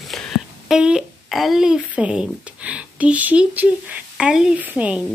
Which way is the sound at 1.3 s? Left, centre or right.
Centre.